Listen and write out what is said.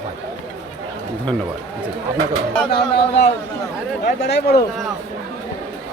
ধন্যবাদ। আপনাকে। দাঁড়াই পড়ো।